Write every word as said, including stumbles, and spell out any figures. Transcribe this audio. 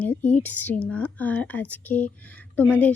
It's Rima. আর আজকে তোমাদের।